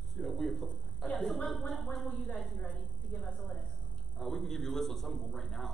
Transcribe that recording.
You know, we, I Yeah, so think when will you guys be ready to give us a list? We can give you a list on some of them right now.